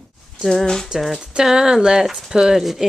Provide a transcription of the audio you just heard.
Dun, dun, dun, let's put it